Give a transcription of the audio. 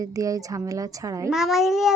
দেওয়াই ঝামেলা ছাড়াই।